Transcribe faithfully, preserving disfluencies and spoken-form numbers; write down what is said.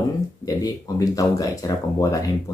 Jadi Om Bin tahu gak cara pembuatan handphone.